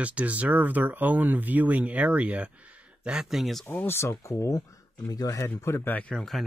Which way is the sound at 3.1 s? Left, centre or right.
Centre.